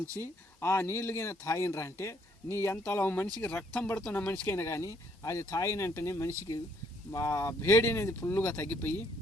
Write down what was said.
ఆ నీళ్ళు గిన తాగినరా అంటే నీ ఎంతలో మనిషికి రక్తం పడుతున్న మనిషికైనా కానీ అది తాగినంటనే మనిషికి ఆ వేడి అనేది ఫుల్లుగా తగ్గిపోయి.